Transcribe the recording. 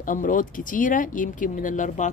أمراض كتيرة، يمكن من ال